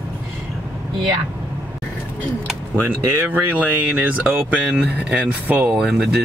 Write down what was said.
Yeah. When every lane is open and full in the